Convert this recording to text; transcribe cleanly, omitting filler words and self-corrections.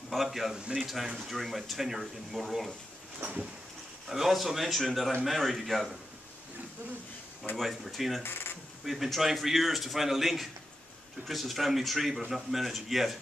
Bob Galvin many times during my tenure in Motorola. I will also mention that I'm married to Galvin, my wife Martina. We have been trying for years to find a link to Chris's family tree, but have not managed it yet.